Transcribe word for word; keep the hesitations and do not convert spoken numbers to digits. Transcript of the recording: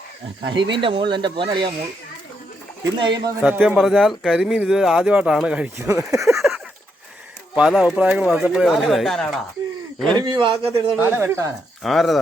കരിമീന്റെ മുകളിൽ എന്റെ പോനളിയാ മുകൾ തിന്ന് കഴിയുമ്പോ പിന്നെ സത്യം പറഞ്ഞാൽ കരിമീൻ ഇത് ആദ്യമായിട്ടാണ് കഴിക്കുന്നത്. പല അഭിപ്രായങ്ങൾ വന്നപ്പോഴേ തല മനസ്സിലായി. വെട്ടാനാടാ, തല വെട്ടാനാ. ആരുടെ?